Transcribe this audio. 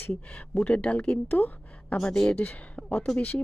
বুটের ডাল কিন্তু আমাদের অত বেশি।